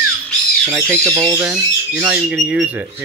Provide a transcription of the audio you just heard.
Can I take the bowl then? You're not even going to use it.